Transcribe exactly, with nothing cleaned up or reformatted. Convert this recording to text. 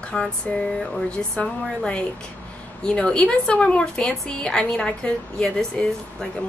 Concert or just somewhere like, you know, even somewhere more fancy. I mean, I could, yeah, this is like a